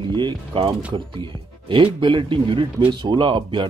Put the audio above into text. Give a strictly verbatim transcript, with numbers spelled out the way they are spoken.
लिए काम करती है। एक बैलेटिंग यूनिट में सोलह अभ्यर्थी।